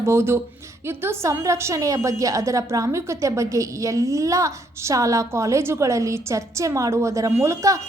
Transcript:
ಬಹುದು. ವಿದ್ಯುತ್ ಸಂರಕ್ಷಣೆಯ ಬಗ್ಗೆ, ಅದರ ಪ್ರಾಮುಖ್ಯತೆ ಬಗ್ಗೆ ಎಲ್ಲ ಶಾಲಾ ಕಾಲೇಜುಗಳಲ್ಲಿ ಚರ್ಚೆ ಮಾಡುವುದರ ಮೂಲಕ.